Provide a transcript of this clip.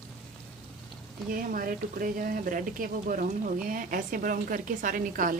ये हमारे टुकड़े जो हैं ब्रेड के वो ब्राउन हो गए हैं। ऐसे ब्राउन करके सारे निकाल।